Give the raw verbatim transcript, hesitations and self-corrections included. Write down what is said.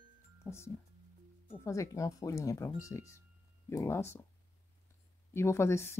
Assim, ó. Vou fazer aqui uma folhinha pra vocês. E o laço, ó. E vou fazer